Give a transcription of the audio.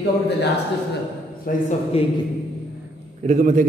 Out the last slice of cake എടുക്കുമ്പോഴത്തേക്ക്.